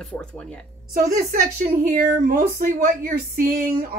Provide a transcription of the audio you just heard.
The fourth one yet. So this section here, mostly what you're seeing